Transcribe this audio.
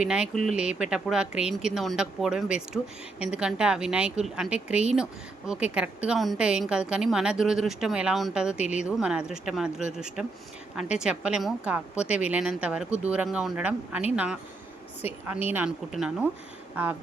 వినాయకుళ్ళు లేపేటప్పుడు ఆ క్రెయిన్ కింద ఉండకపోవడమే బెస్ట్. ఎందుకంటే ఆ వినాయకులు అంటే క్రెయిన్ ఓకే కరెక్ట్గా ఉంటే ఏం కాదు, కానీ మన దురదృష్టం ఎలా ఉంటుందో తెలీదు. మన అదృష్టం మన దురదృష్టం అంటే చెప్పలేము. కాకపోతే వీలైనంత వరకు దూరంగా ఉండడం అని నేను అనుకుంటున్నాను.